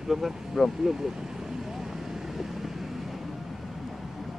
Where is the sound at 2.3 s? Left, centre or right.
Centre.